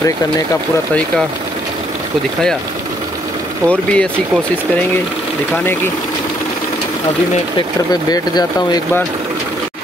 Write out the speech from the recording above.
Spray करने का पूरा तरीका आपको दिखाया, और भी ऐसी कोशिश करेंगे दिखाने की। अभी मैं ट्रैक्टर पे बैठ जाता हूँ एक बार।